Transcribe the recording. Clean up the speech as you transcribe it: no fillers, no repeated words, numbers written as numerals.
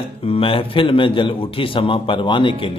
महफिल में जल उठी शमा परवाने के लिए।